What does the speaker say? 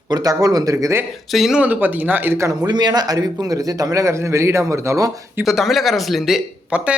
ஒரு தகவல் வந்திருக்குது. ஸோ இன்னும் வந்து பார்த்தீங்கன்னா இதுக்கான முழுமையான அறிவிப்புங்கிறது தமிழக அரசு வெளியிடாமல் இருந்தாலும் இப்போ தமிழக அரசுலேருந்து 10,000.